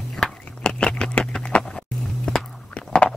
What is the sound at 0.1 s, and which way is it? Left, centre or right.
Biting, centre.